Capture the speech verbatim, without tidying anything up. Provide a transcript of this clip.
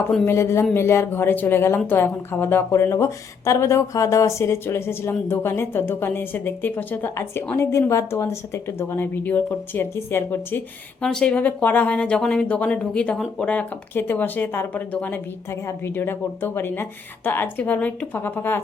কাপড় মেলে দিলাম, মেলে আর ঘরে চলে গেলাম। তো এখন খাওয়া দাওয়া করে নেবো। তারপর দেখো খাওয়া দাওয়া সেরে চলে এসেছিলাম দোকানে। তো দোকানে এসে দেখতেই পাচ্ছ, তো আজকে অনেক দিন বাদ তোমাদের সাথে একটু দোকানে ভিডিও করছি আর কি, শেয়ার করছি, কারণ সেইভাবে করা হয় না। যখন আমি দোকানে ঢুকি তখন ওরা খেতে বসে, তারপরে দোকানে ভিড় থাকে, আর ভিডিওটা করতেও পারি না। তো আজকে ভাবলাম একটু ফাঁকা ফাঁকা।